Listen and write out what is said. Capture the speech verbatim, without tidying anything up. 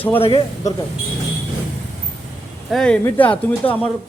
সবার আগে দরকার। এই মির্জা, তুমি তো আমার।